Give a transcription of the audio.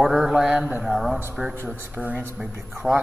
Borderland and our own spiritual experience, maybe to cross.